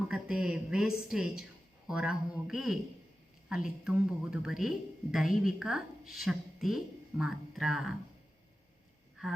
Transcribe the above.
Wastage ಹೊರ ಹೋಗಿ ಅಲ್ಲಿ ತುಂಬುವುದು ಬರೀ ದೈವಿಕ ಶಕ್ತಿ ಮಾತ್ರ.